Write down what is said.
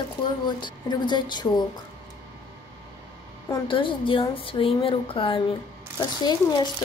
Такой вот рюкзачок. Он тоже сделан своими руками. Последнее, что